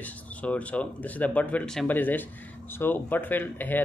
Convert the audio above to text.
So this is the buttweld symbol is this. So buttweld here.